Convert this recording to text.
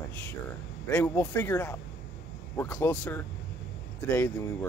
Not sure. But anyway, we'll figure it out. We're closer today than we were.